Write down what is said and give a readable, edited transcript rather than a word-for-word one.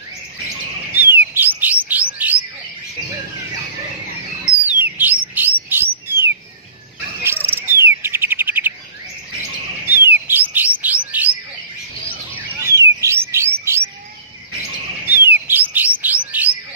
(no speech)